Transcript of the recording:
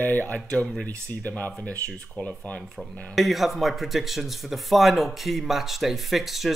I don't really see them having issues qualifying from now. Here you have my predictions for the final key match day fixtures.